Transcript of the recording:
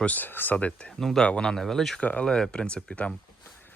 Щось садити. Ну так, да, вона невеличка, але в принципі там.